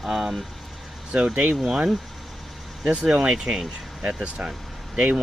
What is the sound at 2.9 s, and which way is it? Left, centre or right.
Speech, right.